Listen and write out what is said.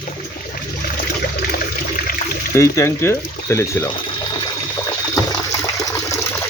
এই ট্যাঙ্কে ফেলেছিলাম।